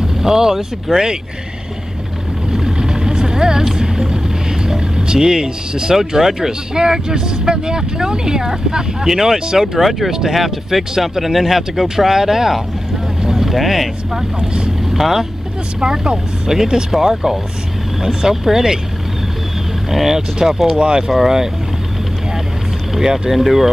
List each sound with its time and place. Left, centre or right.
0.0 s speech: centre
2.6 s vehicle: right
4.9 s speech: right
6.7 s speech: right
13.2 s vehicle: centre
13.5 s speech: centre
19.9 s speech: centre
23.3 s speech: centre